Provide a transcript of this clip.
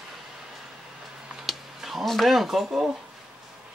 Calm down, Coco.